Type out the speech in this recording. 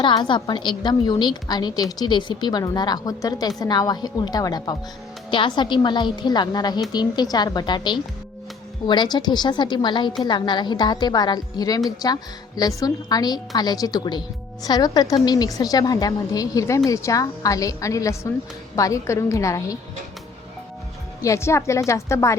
तर आज आपण एकदम युनिक आणि टेस्टी रेसिपी बनवणार आहोत. तर त्याचं नाव आहे उलटा वडापाव. त्यासाठी मला इथे लागणार आहे 3 ते 4 बटाटे. वड्याच्या ठेशासाठी मला इथे लागणार आहे 10 ते 12 हिरव्या मिरच्या, लसूण आणि आल्याचे तुकडे. सर्वप्रथम मी मिक्सरच्या भांड्यामध्ये हिरव्या मिरच्या, आले आणि लसूण बारीक करून घेणार आहे. याची आपल्याला जास्त बारीक